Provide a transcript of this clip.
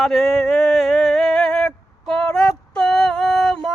রে করত।